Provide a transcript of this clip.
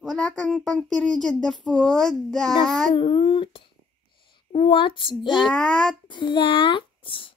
Wala kang pang period dyan. The food that The food. What's that it that.